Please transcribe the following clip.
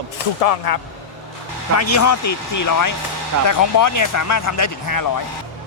ถูกต้องครับ บางยี่ห้อ400 แต่ของบอสเนี่ยสามารถทำได้ถึง 500